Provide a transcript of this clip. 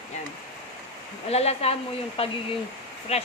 Yan. Malalasahan mo yung pagiging fresh.